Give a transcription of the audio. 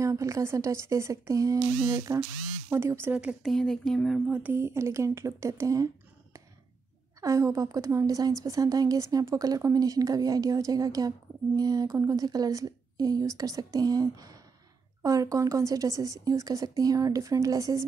आप हल्का सा टच दे सकते हैं मिरर का, बहुत ही खूबसूरत लगते हैं देखने में और बहुत ही एलिगेंट लुक देते हैं। I hope आपको तमाम डिज़ाइंस पसंद आएंगे। इसमें आपको कलर कॉम्बिनेशन का भी आइडिया हो जाएगा कि आप कौन कौन से कलर्स यूज़ कर सकते हैं और कौन कौन से ड्रेसेस यूज़ कर सकते हैं और डिफरेंट लेसेस।